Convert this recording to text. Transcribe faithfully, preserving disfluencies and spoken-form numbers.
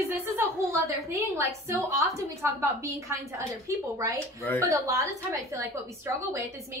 This is a whole other thing. Like, so often we talk about being kind to other people, right? Right. But a lot of time I feel like what we struggle with is maybe